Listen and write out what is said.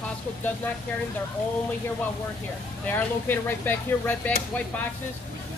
Costco does not carry them. They're only here while we're here. They are located right back here, red bags, white boxes.